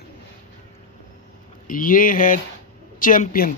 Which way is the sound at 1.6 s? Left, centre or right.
Left.